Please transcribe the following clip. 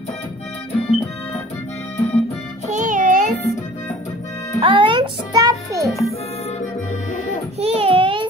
Here is orange starfish. Here is